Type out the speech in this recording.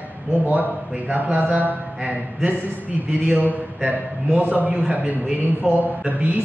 Mobot Wega Plaza, and this is the video that most of you have been waiting for. The B.